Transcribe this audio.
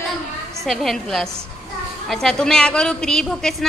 Seventh class. ଆଚ୍ଛା, ତୁମେ ଆଗରୁ ପ୍ରି ଭୋକେସନାଲ।